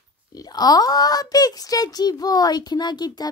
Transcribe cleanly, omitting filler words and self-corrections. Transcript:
Oh, big stretchy boy. Can I get that?